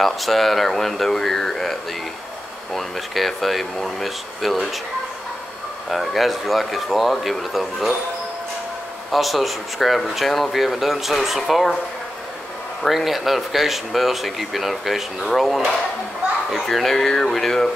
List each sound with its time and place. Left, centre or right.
0.0 s speech: centre
5.9 s speech: centre
9.1 s speech: centre
12.8 s speech: centre